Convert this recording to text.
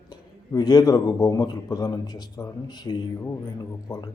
విజేతలకు బహుమతులు ప్రదానం చేస్తారని సీఈఓ వేణుగోపాల్ రెడ్డి.